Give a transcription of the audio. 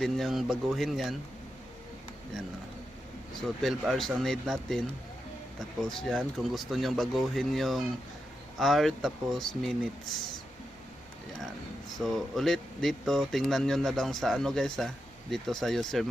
Yung baguhin yan. Yan, oh. So 12 hours ang need natin. Tapos yan, kung gusto nyo baguhin yung hour tapos minutes. Yan. So ulit dito, tingnan nyo na lang sa ano guys ha, dito sa user.